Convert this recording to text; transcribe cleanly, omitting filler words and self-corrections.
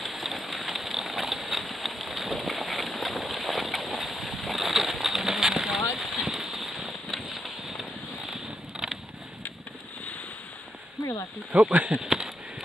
Oh my God. Come here, Lefty. Oh.